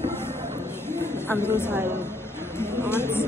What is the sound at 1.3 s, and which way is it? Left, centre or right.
Speech, centre.